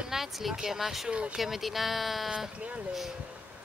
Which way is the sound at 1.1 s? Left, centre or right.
Right.